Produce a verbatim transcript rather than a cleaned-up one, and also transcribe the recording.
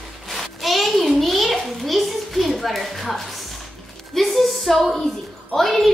And you need Reese's Peanut Butter Cups. This is so easy. All you need